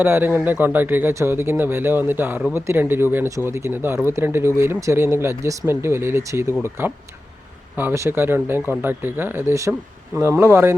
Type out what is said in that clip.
ആരെങ്കിലും ഉണ്ടെങ്കിൽ കോൺടാക്ട് ചെയ്യുക. ചോദിക്കുന്ന വില വന്നിട്ട് 62 രൂപയാണ് ചോദിക്കുന്നത്. 62 രൂപയിലും ചെറിയ എന്തെങ്കിലും അഡ്ജസ്റ്റ്മെൻറ്റ് വിലയിൽ ചെയ്ത് കൊടുക്കാം. ആവശ്യക്കാരുണ്ടെങ്കിൽ കോൺടാക്ട് ചെയ്യുക. ഏകദേശം നമ്മൾ പറയുന്ന.